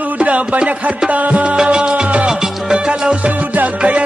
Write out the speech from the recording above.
Sudah banyak harta, kalau sudah kaya.